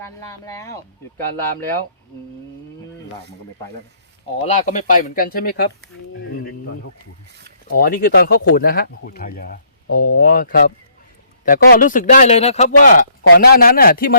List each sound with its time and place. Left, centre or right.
0.0 s speech: centre
4.4 s a man's voice: centre
7.7 s a man's voice: left